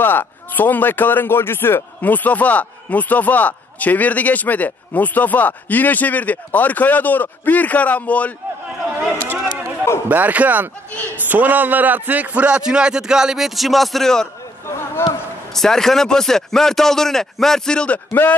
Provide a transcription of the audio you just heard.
Son dakikaların golcüsü Mustafa. Mustafa çevirdi, geçmedi. Mustafa yine çevirdi. Arkaya doğru bir karambol. Berkan son anlar artık Fırat United galibiyet için bastırıyor. Serkan'ın pası. Mert aldı önüne. Mert sıyrıldı. Mert.